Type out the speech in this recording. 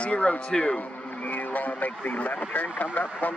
02. You want to make the left turn coming up for